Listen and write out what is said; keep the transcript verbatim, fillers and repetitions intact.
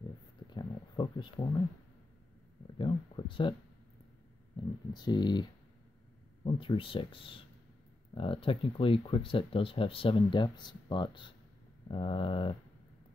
If the camera will focus for me. There we go, quick set. And you can see one through six. Uh, technically, quickset does have seven depths, but uh,